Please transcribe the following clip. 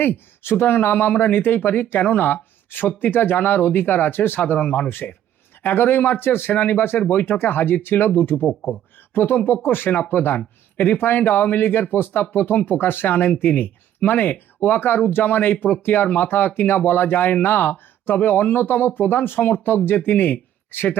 সুতরাং নাম আমরা নিতেই পারি, কেননা সত্যিটা জানার অধিকার আছে সাধারণ মানুষের। 11ই মার্চের সেনানিবাসের বৈঠকে হাজির ছিল দুটি পক্ষ। প্রথম পক্ষ সেনাপ্রধান। রিফাইন্ড আওয়ামী লীগের প্রস্তাব প্রথম প্রকাশ্যে আনেন তিনি। মানে ওয়াকার-উজ্জামান এই প্রক্রিয়ার মাথা কিনা বলা যায় না, তবে অন্যতম প্রধান সমর্থক যে তিনি, সেটা।